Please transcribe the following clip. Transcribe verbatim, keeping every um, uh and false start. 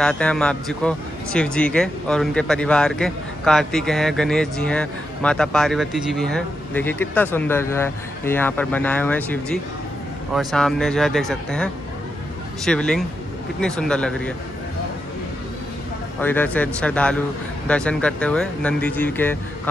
आते हैं हम आप जी को शिव जी के और उनके परिवार के, कार्तिक हैं, गणेश जी हैं, माता पार्वती जी भी हैं। देखिए कितना सुंदर जो है ये यहाँ पर बनाए हुए हैं शिव जी। और सामने जो है देख सकते हैं शिवलिंग कितनी सुंदर लग रही है। और इधर से श्रद्धालु दर्शन करते हुए नंदी जी के।